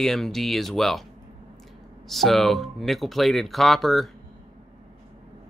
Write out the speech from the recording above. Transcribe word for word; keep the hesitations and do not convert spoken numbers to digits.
M D as well. So nickel plated copper.